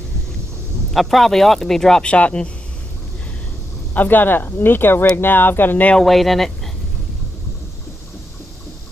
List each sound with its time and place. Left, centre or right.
0.9 s speech: centre
3.9 s speech: left
5.9 s speech: centre